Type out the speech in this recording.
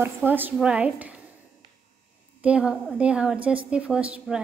First bride, they have just the first bride.